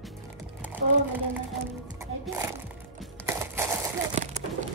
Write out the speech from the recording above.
اوه مليانة.